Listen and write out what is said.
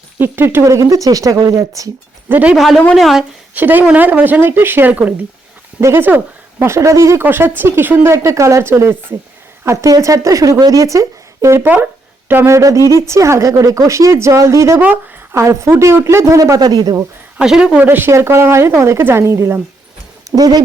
একটু একটু করে কিন্তু চেষ্টা করে যাচ্ছি, যেটাই ভালো মনে হয় সেটাই মনে হয় তোমাদের সঙ্গে একটু শেয়ার করে দিই। দেখেছো মশলাটা দিয়ে যে কষাচ্ছি কি সুন্দর একটা কালার চলে এসছে, আর তেল ছাড়তে শুরু করে দিয়েছে। এরপর টমেটোটা দিয়ে দিচ্ছি, হালকা করে কষিয়ে জল দিয়ে দেবো, আর ফুটে উঠলে ধনে পাতা দিয়ে দেবো। আসলে পুরোটা শেয়ার করা হয়নি, তোমাদেরকে জানিয়ে দিলাম। যে।